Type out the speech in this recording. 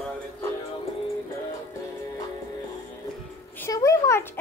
Should we watch